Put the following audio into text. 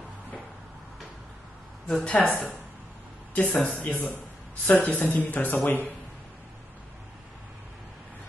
The test distance is 30 centimeters away.